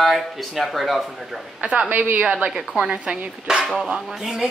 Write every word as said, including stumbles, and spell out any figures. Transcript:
They snap right off when they're dry. I thought maybe you had like a corner thing you could just go along with. They make